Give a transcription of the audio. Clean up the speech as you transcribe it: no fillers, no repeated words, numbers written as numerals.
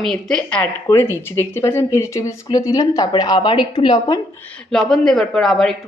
আমি এতে অ্যাড করে দিচ্ছি। দেখতে পাচ্ছেন ভেজিটেবলসগুলো দিলাম, তারপরে আবার একটু লবণ, লবণ দেওয়ার পর আবার একটু।